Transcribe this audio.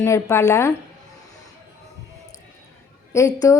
পালা। এই তো।